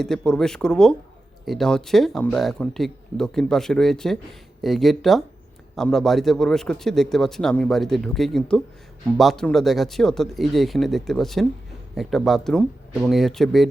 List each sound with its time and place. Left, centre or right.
0.0 s a man's voice: centre